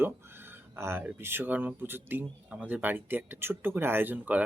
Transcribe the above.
আর বিশ্বকর্মা পুজোর দিন আমাদের বাড়িতে একটা ছোট্ট করে আয়োজন করা।